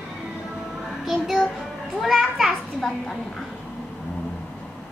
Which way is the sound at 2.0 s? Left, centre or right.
Centre.